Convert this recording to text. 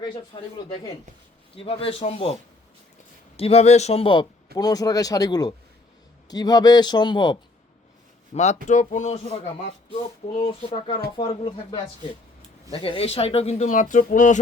এইসব শাড়িগুলো দেখেন কিভাবে সম্ভব, কিভাবে সম্ভব 1500 টাকায় শাড়িগুলো কিভাবে সম্ভব? মাত্র 1500 টাকা, মাত্র 1500 টাকার অফারগুলো থাকবে আজকে। দেখেন এই শাড়িটাও কিন্তু মাত্র 1500।